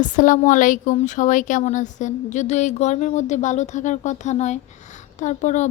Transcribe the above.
আসসালামু আলাইকুম, সবাই কেমন আছেন? যদিও এই গরমের মধ্যে ভালো থাকার কথা নয়, তারপরও।